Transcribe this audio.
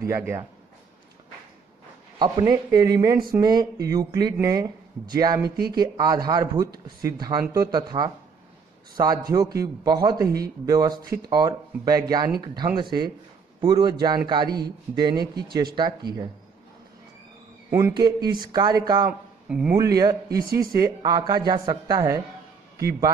दिया गया। अपने एलिमेंट्स में यूक्लिड ने ज्यामिति के आधारभूत सिद्धांतों तथा साध्यों की बहुत ही व्यवस्थित और वैज्ञानिक ढंग से पूर्व जानकारी देने की चेष्टा की है। उनके इस कार्य का मूल्य इसी से आंका जा सकता है कि।